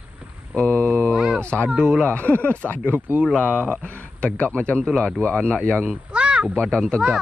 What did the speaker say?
Sado lah. Sado pula. Tegap macam tu lah, dua anak yang badan tegap.